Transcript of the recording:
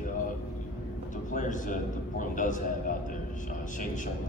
The players that the Portland does have out there, Shaedon Sharpe.